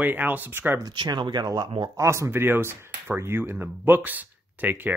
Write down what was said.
Way out, subscribe to the channel. We got a lot more awesome videos for you in the books. Take care.